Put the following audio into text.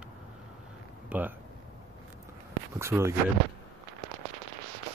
But looks really good.